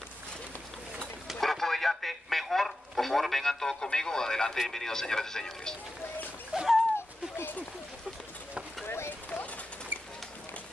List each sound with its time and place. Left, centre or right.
1.2 s radio: centre
4.6 s speech: centre
6.5 s a sound: centre
8.8 s speech: left